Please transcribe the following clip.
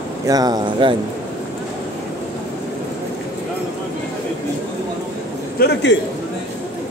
Ya kan. تركي.